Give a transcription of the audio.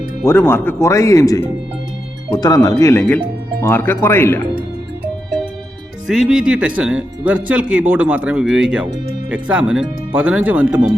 ഒരു മാർക്ക് കുറയുകയും ചെയ്യും. ഉത്തരം നൽകിയില്ലെങ്കിൽ മാർക്ക് കുറയില്ല. CBT ടെസ്റ്റിന് വെർച്വൽ കീബോർഡ് മാത്രമേ ഉപയോഗിക്കാവൂ. എക്സാമിന് 15 മിനിറ്റ് മുമ്പ്.